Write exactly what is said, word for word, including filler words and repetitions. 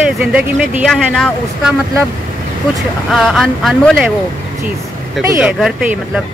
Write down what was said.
ज़िंदगी में दिया है ना, उसका मतलब कुछ अ, अन, अनमोल है वो चीज़। ही है घर पे ही मतलब।